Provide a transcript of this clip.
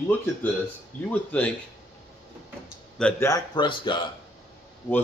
Look at this, you would think that Dak Prescott was